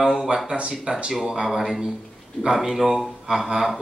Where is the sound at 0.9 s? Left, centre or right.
Right.